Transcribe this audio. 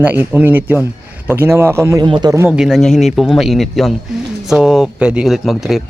Uminit yon. Pag hinawakan mo yung motor mo, ginanya hinipo mo, mainit yon. So, pwede ulit mag-trip.